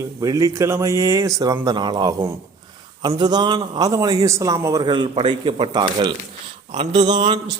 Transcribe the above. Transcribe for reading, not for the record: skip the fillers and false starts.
வெள்ளிக்கிழமையே சிறந்த நாளாகும். அன்றுதான் ஆதம் அலைஹிஸ்ஸலாம் அவர்கள் படைக்கப்பட்டார்கள். அன்றுதான்.